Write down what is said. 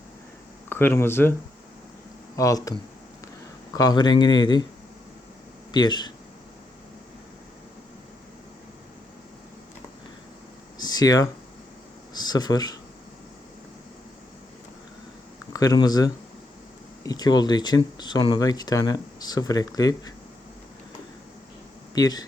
Kırmızı, altın. Kahverengi neydi? 1. Siyah 0. Kırmızı 2 olduğu için sonra da 2 tane 0 ekleyip 1.